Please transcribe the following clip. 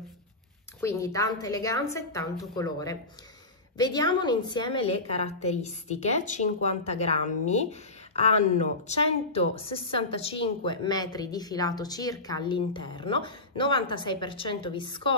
Quindi tanta eleganza e tanto colore. Vediamone insieme le caratteristiche. 50 grammi, hanno 165 metri di filato circa all'interno, 96% viscosa.